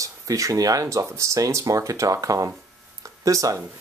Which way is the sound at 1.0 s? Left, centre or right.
Right.